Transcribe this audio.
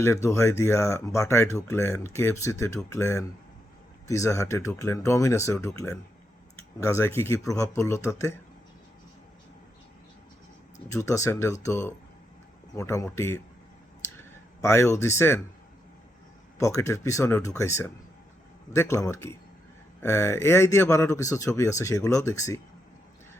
দোহাই দিয়া বাটায় ঢুকলেন, কেএফসিতে ঢুকলেন, পিজা হাটে ঢুকলেন, ডমিনোসেও ঢুকলেন। গাজায় কি কি প্রভাব পড়লো তাতে? জুতা স্যান্ডেল তো মোটামুটি পায়েও দিছেন, পকেটের পিছনেও ঢুকাইছেন, দেখলাম আর কি। এআই দিয়ে বানানো কিছু ছবি আছে, সেগুলোও দেখছি।